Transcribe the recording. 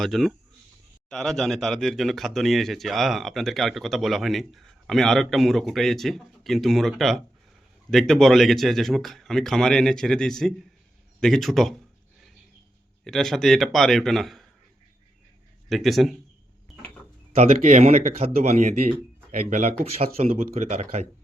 জন্য তারা জানে তাদের জন্য খাদ্য নিয়ে এসেছি। আপনাদেরকে আরেকটা কথা বলা হয়নি, আমি আরও একটা মোরগ উঠাইয়েছি, কিন্তু মোরগটা দেখতে বড় লেগেছে। যে সময় আমি খামারে এনে ছেড়ে দিয়েছি, দেখি ছোটো, এটার সাথে এটা পারে ওঠে না। দেখতেছেন, তাদেরকে এমন একটা খাদ্য বানিয়ে দিই একবেলা, খুব স্বাচ্ছন্দ্য বোধ করে তারা খায়।